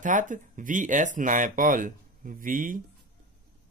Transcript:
अर्थात VS Naipaul, V.